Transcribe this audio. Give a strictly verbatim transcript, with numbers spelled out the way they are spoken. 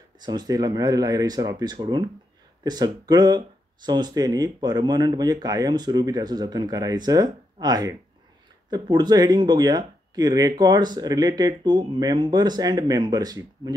संस्थेला मिळालेलं आहे रजिस्ट्रार ऑफिसकडून, ते सगळं संस्थेने परमनंट म्हणजे कायमस्वरूपी त्याचं जतन करायचं आहे. तर पुढचं हेडिंग बघूया की records related to members and membership. म्हणजे.